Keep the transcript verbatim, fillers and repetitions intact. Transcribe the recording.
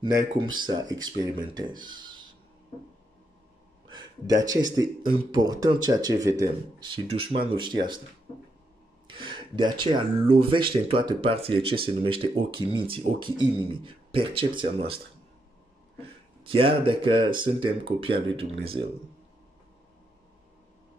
N-ai cum să experimentezi. De aceea este important ceea ce vedem și dușmanul știe asta. De aceea lovește în toate părțile ce se numește ochii minții, ochii inimii, percepția noastră. Chiar dacă suntem copii ai lui Dumnezeu.